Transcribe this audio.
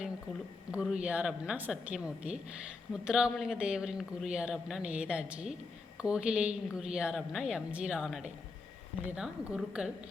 குரு யார் அப்படின்னா சத்தியமூர்த்தி. முத்துராமலிங்க தேவரின் குரு யார் அப்படின்னா நேதாஜி. கோகிலேயின் குரு யார் அப்படின்னா எம்ஜி ரானடே. இதுதான் குருக்கள்.